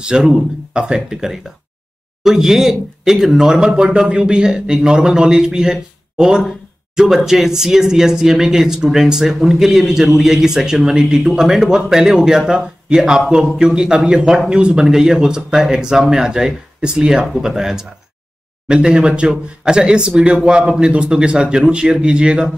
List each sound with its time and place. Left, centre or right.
0.0 s speech: centre